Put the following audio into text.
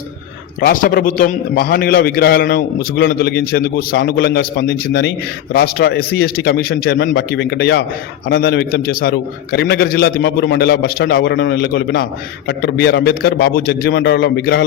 రాష్ట్ర ప్రభుత్వం మహనీయుల విగ్రహాలను ముసుగులను తొలగించేందుకు సానుకూలంగా స్పందించిందని రాష్ట్ర SC ST commission chairman Bakki Venkataiah ఆనందాన్ని వ్యక్తం చేశారు. కరీంనగర్ జిల్లా తిమ్మాపూర్ మండల బస్టాండ్ ఆవరణలో నెలకొల్పిన డాక్టర్ బిఆర్ అంబేద్కర్, బాబు జగ్జీవన్ రావుల విగ్రహాల.